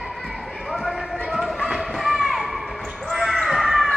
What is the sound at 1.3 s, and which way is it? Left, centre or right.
Basketball bounce, centre.